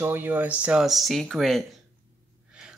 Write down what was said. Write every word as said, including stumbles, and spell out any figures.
Show you a secret.